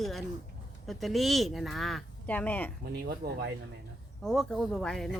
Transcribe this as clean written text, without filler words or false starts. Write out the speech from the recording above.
อันลอตเตอรี่น่ะนะ จ้าแม่ มื้อนี้อดบ่ไหวนะแม่เนาะ โอ้ก็อดบ่ไหวเลยเนาะ